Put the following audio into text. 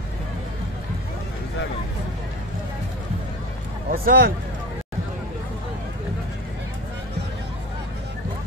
Hasan.